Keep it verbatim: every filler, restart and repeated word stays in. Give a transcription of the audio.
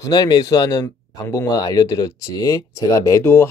분할 매수하는 방법만 알려드렸지 제가 매도